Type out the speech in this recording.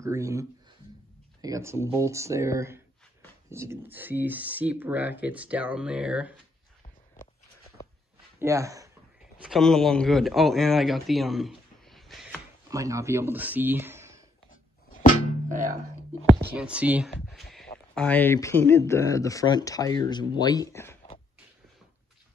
Green. I got some bolts there. As you can see, seat brackets down there. Yeah, it's coming along good. Oh, and I got the, might not be able to see. Yeah, you can't see. I painted the front tires white.